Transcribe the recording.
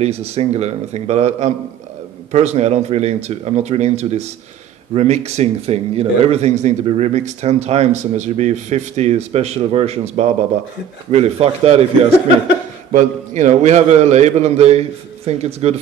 Release a single or anything. But personally, I'm not really into this remixing thing. You know, everything's need to be remixed 10 times and there should be 50 special versions, blah, blah, blah. Really, fuck that if you ask me. But, you know, we have a label and they think it's good.